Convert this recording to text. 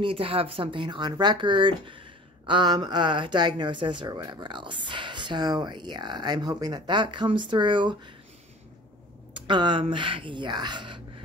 Need to have something on record, a diagnosis or whatever else. So yeah, I'm hoping that that comes through. Yeah.